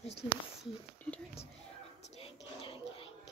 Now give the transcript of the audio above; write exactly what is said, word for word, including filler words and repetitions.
Zoals jullie ziet. Eruit.